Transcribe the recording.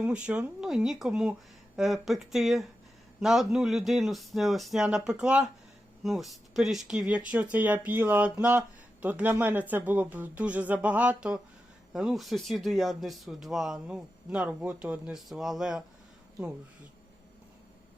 Тому що, ну, нікому пекти. На одну людину ось я напекла, ну, з пиріжків, якщо це я б їла одна, то для мене це було б дуже забагато. Ну, сусіду я однесу два, ну, на роботу однесу, але, ну,